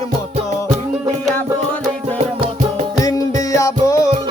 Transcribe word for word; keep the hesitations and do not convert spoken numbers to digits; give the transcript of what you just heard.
মতো, ইন্ডিয়া বলিদের মতো। ইন্ডিয়া বল।